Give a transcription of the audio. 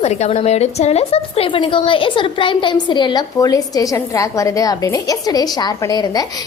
மறக்காம நம்ம யூடியூப் சேனலை சப்ஸ்கிரைப் பண்ணிக்கோங்க. எஸ், ஒரு பிரைம் டைம் சீரியலில் police station track வருது அப்படின்னு எஸ்டர்டே ஷேர் பண்ணியிருந்தேன்.